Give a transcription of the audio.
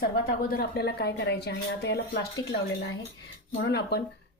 सर्वात अगोदर आपल्याला काय करायचे आहे, आता याला प्लास्टिक लावलेलं आहे म्हणून आपण